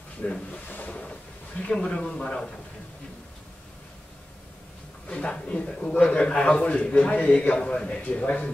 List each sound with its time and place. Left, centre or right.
0.2 s a man's voice: centre
0.7 s a man's voice: left; by 2.5 s centre
5.0 s a man's voice: left
7.2 s a man's voice: left
7.5 s a man's voice: centre